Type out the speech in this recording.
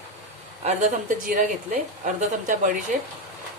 अर्धा चमचा जिरा घेतले, अर्धा चमचा बडीशेप.